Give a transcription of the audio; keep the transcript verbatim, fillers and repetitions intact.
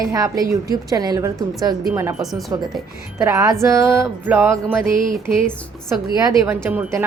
ह्या आपल्या यूट्यूब चॅनेलवर तुमचं अगदी मनापासून स्वागत आहे. तर आज व्लॉगमध्ये इथे सगळ्या देवांच्या मूर्त्यांना.